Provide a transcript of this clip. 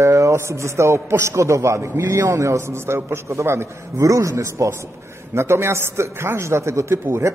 Osób zostało poszkodowanych, miliony osób zostały poszkodowanych w różny sposób. Natomiast każda tego typu